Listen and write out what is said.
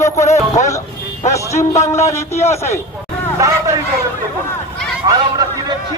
করে পশ্চিম বাংলার ইতিহাসে তাড়াতাড়ি তদন্ত করুন। আর আমরা কি দেখছি?